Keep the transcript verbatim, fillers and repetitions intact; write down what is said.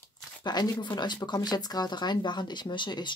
Bei einigen von euch bekomme ich jetzt gerade rein, während ich mische, ich